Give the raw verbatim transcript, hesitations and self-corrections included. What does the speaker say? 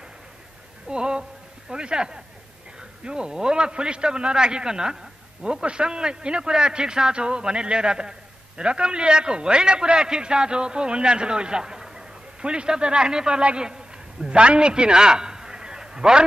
ओहो वकिल साहब, यो होमा फुल स्टप नराखिकन होको सँग यिन कुरा ठिक साँचो हो भनेर लेख्दा त रकम ल्याएको होइन कुरा ठिक साँचो हो पो हुन जान्छ त वकिल साहब। फुल स्टप त राख्नै पर्ला कि। जान्ने किन? गर्ने।